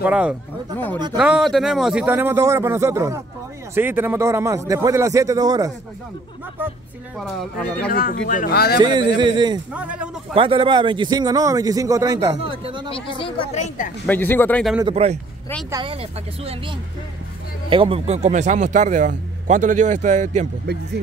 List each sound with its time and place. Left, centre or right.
0.0 s a man's voice: centre
7.9 s speech: left
8.8 s a man's voice: centre
9.8 s speech: centre
10.3 s a man's voice: right
12.9 s speech: left
14.0 s speech: centre
14.8 s a man's voice: right